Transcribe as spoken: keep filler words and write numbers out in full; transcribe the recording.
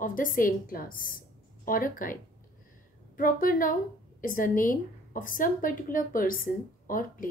Of the same class or a kind. Proper noun is the name of some particular person or place.